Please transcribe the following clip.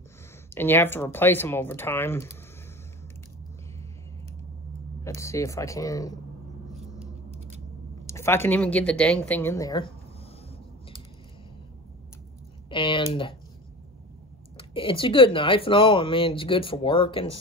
And you have to replace them over time. Let's see if I can even get the dang thing in there. And it's a good knife and all. I mean, it's good for work and